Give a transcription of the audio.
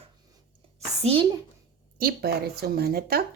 Сіль і перець у мене, так?